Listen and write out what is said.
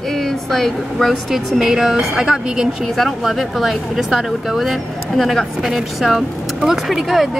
Is like roasted tomatoes. I got vegan cheese. I don't love it, but I just thought it would go with it. And then I got spinach, so it looks pretty good.